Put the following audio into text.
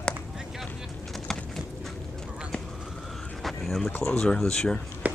And the closer this year.